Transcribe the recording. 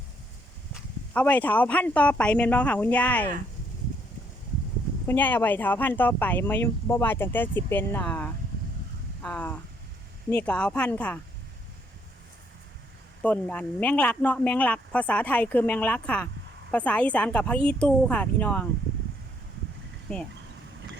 เอาไว้เถาพันธุ์ต่อไปแม่นบ่ค่ะคุณยาย คุณยายเอาไว้เถาพันธุ์ต่อไปไม่บ่ว่าจังแต่สิเป็น นี่ก็เอาพันธุ์ค่ะ ต้นอันแมงลักเนาะแมงลัก ภาษาไทยคือแมงลักค่ะ ภาษาอีสานกับผักอีตูค่ะ พี่น้อง เนี่ย